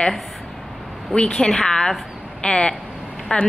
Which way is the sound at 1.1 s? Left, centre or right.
Centre.